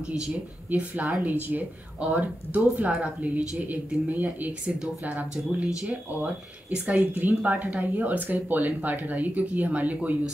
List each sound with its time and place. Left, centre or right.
0.0 s speech: centre
0.7 s speech: right